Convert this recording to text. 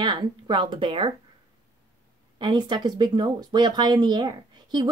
Growled the bear. And he stuck his big nose way up high in the air. He